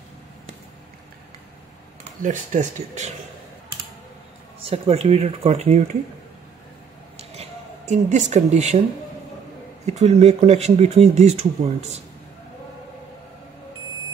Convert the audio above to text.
Let's test it. Set multimeter to continuity. In this condition, it will make connection between these 2 points.